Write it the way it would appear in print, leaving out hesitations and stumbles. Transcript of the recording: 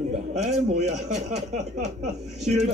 에이, 뭐야.